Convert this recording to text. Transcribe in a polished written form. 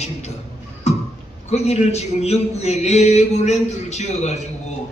거기를 지금 영국의 레고랜드를 지어가지고.